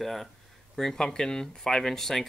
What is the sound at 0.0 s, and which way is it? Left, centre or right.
Speech, centre.